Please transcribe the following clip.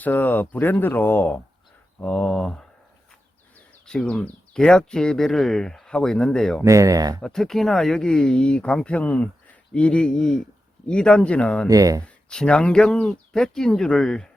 그래서 브랜드로 지금 계약 재배를 하고 있는데요. 네네. 특히나 여기 이 광평 1, 2, 2단지는 예. 친환경 백진주를